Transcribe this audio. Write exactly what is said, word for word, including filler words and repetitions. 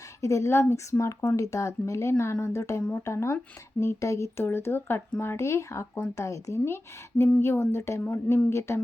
ಇದೆಲ್ಲ ಮಿಕ್ಸ್ ಮಾಡ್ಕೊಂಡಿದ್ದಾದಮೇಲೆ ನಾನೊಂದು ಟೊಮೊಟೊನ ನೀಟಾಗಿ ತೊಳೆದು ಕಟ್ ಮಾಡಿ ಹಾಕ್ಕೊತಾ ಇದ್ದೀನಿ. ನಿಮಗೆ ಒಂದು ಟೊಮೊ ನಿಮಗೆ ಟೊಮೊ.